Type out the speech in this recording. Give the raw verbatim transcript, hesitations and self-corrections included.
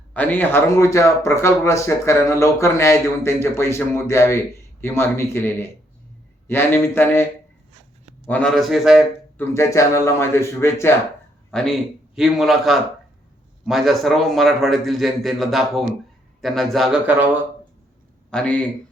आणि हरंगुळच्या प्रकल्पग्रस्त शेतकऱ्यांना लवकर न्याय देऊन त्यांचे पैसे मु द्यावे ही मागणी केलेली आहे. या निमित्ताने वनारसे साहेब, तुमच्या चॅनलला माझ्या शुभेच्छा आणि ही मुलाखत माझ्या सर्व मराठवाड्यातील जनतेला दाखवून त्यांना जागं करावं आणि.